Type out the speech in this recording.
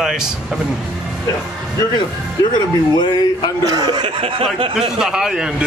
Nice. I've been. Yeah. You're gonna be way under. Like, this is the high end, dude.